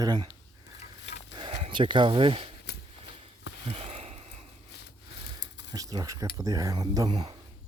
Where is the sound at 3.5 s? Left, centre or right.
Left.